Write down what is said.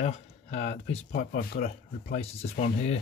Now, the piece of pipe I've got to replace is this one here.